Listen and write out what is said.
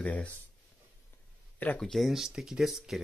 です。えらく原始的ですけれ。